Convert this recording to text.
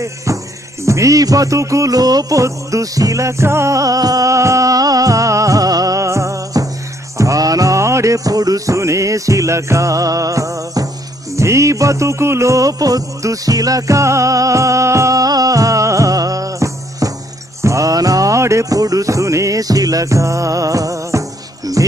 మీ బతుకులో పొద్దు శిలక, ఆనాడే పొడుసునే శిలక. మీ బతుకులో పొద్దు శిలక, ఆనాడే పొడుసునే శిలక.